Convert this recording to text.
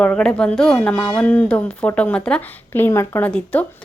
ಹೊರಗಡೆ ಬಂದು ನಮ್ಮ ಮಾವಂದು ಫೋಟೋಗೆ ಮಾತ್ರ ಕ್ಲೀನ್ ಮಾಡ್ಕೊಳೋದಿತ್ತು.